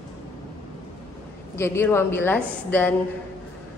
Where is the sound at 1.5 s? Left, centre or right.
Centre.